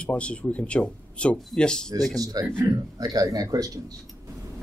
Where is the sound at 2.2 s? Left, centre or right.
Right.